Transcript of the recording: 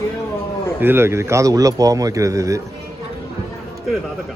இதில் வைக்கிறது, காது உள்ளே போகாமல் வைக்கிறது இது.